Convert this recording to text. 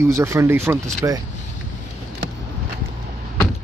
User-friendly front display.